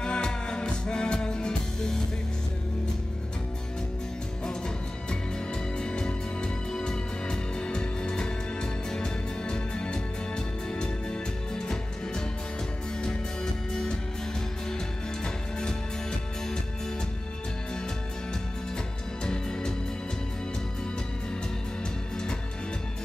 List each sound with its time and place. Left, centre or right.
0.0 s music: left
5.8 s music: left
13.0 s music: centre
15.6 s music: centre
19.2 s music: left